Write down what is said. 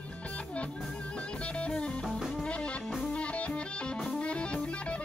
(no speech)